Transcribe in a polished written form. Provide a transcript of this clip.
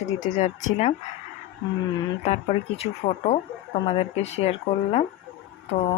দিতে যাচ্ছিলাম। তারপরে কিছু ফটো তোমাদেরকে শেয়ার করলাম। তো।